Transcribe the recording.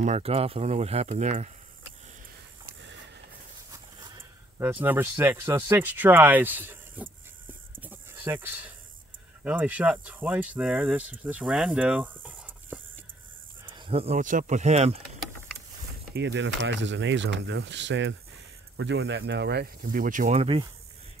Mark off. I don't know what happened there. That's number 6. So 6 tries. 6. I only shot twice there. This rando. I don't know what's up with him. He identifies as an A-zone though. Just saying, we're doing that now, right? You can be what you want to be.